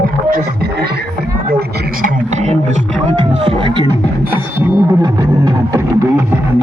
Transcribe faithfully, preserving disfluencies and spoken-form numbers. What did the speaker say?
Just no chicks gon' came this.